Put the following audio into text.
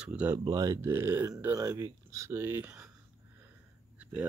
With that blade there, don't know if you can see, it's about